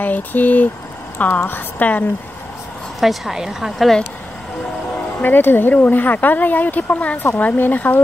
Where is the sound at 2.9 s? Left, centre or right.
Centre.